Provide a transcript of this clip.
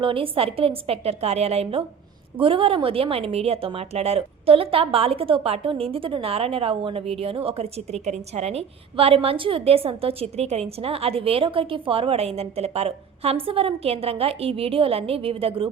లోని circle inspector కార్యాలయంలో గురువారం ఉదయం ఆయన మీడియాతో మాట్లాడారు. తొలుత బాలికతో పాటు నిందితుడు నారాయణరావు ఉన్న వీడియోను ఒకరు చిత్రీకరించారని, వారి మంచి ఉద్దేశంతో చిత్రీకరించినా అది వేరొకరికి ఫార్వర్డ్ అయిందని తెలిపారు. హంసవరం కేంద్రంగా ఈ వీడియోలన్నీ వివిధ గ్రూపుల